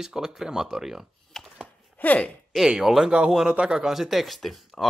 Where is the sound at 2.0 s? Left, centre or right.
Left.